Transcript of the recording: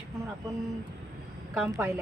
म्हणून आपण काम पाहिलं.